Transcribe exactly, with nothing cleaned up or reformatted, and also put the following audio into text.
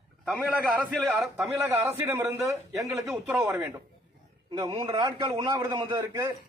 தமிழக அரசியல் தமிழக அரசிடமிருந்து எங்களுக்கு உத்தரவு வர வேண்டும். இந்த மூன்று நாட்கள் உண்ணாவிரதம் வந்ததற்கு.